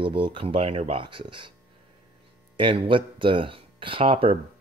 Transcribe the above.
Combiner boxes. And what the copper